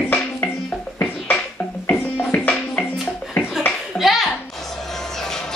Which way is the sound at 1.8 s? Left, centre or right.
Left.